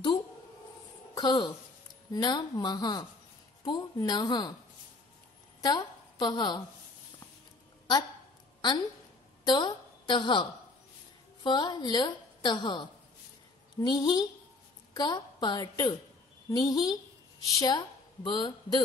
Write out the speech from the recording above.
दुख, नमः, पुनः, तपः, अंततः, फलतः, निः कपट, निः शब्द।